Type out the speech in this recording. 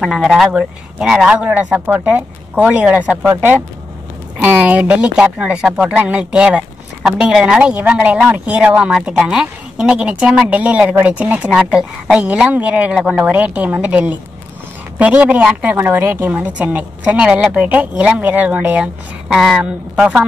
பண்ணாங்க ராகுல். ஏன்னா ராகுலோட சப்போர்ட்டு, கோலியோட சப்போர்ட்டு, டெல்லி கேப்டனோட சப்போர்ட்லாம் இனிமேல் தேவை அப்படிங்கிறதுனால இவங்களையெல்லாம் ஒரு ஹீரோவாக மாற்றிட்டாங்க. இன்றைக்கி நிச்சயமாக டெல்லியில் இருக்கக்கூடிய சின்ன சின்ன ஆட்கள், அது இளம் வீரர்களை கொண்ட ஒரே டீம் வந்து டெல்லி. பெரிய பெரிய ஆட்களை கொண்ட ஒரே டீம் வந்து சென்னை. சென்னை வெளில போயிட்டு இளம் வீரர்களுடைய பெர்ஃபார்மன்ஸ்.